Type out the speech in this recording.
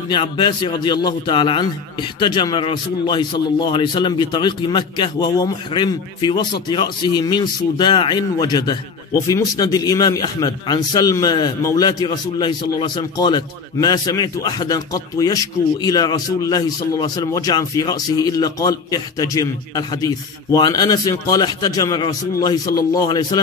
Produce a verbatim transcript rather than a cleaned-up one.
ابن عباس رضي الله تعالى عنه: احتجم رسول الله صلى الله عليه وسلم بطريق مكة وهو محرم في وسط رأسه من صداع وجده. وفي مسند الإمام أحمد عن سلمى مولاة رسول الله صلى الله عليه وسلم قالت: ما سمعت أحدا قط يشكو إلى رسول الله صلى الله عليه وسلم وجعا في رأسه إلا قال: احتجم. الحديث. وعن أنس قال: احتجم رسول الله صلى الله عليه وسلم.